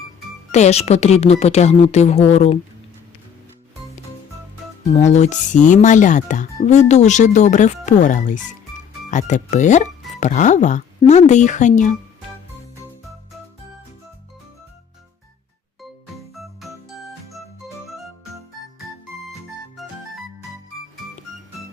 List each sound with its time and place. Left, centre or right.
0.5 s speech: left
4.9 s speech: left
16.3 s music: centre
19.8 s music: centre